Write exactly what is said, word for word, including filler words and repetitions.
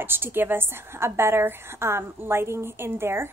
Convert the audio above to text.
To give us a better um, lighting in there.